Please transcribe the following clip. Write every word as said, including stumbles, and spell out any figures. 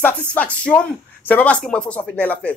Satisfaction, c'est pas parce que moi François Fednel a fait.